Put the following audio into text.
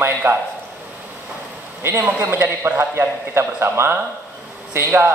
Dimainkan. Ini mungkin menjadi perhatian kita bersama sehingga.